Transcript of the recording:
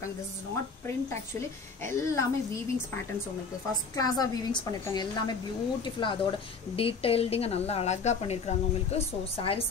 This is not print actually. எல்லாமே weavings patterns உங்களுக்கு first கிளாஸாக வீவிங்ஸ் பண்ணியிருக்காங்க. எல்லாமே பியூட்டிஃபுல்லாக அதோட டீடைல்டிங்க நல்லா அழகாக பண்ணியிருக்காங்க உங்களுக்கு. ஸோ சாரீஸ்.